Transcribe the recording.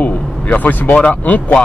Já foi-se embora um quarto.